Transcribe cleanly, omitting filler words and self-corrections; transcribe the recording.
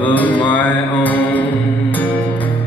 Of my own.